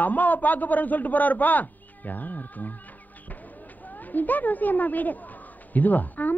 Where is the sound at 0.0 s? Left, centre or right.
Left.